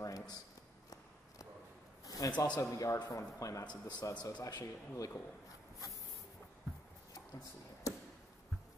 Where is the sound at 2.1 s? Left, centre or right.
Left.